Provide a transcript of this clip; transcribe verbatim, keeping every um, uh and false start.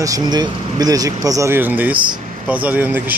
Şimdi Bilecik pazar yerindeyiz. Pazar yerindeki